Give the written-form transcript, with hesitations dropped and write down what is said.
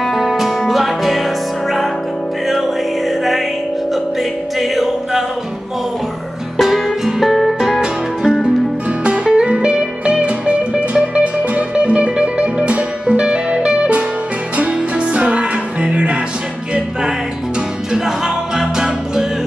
Well, I guess rockabilly, it ain't a big deal no more. So I figured I should get back to the home of the blues.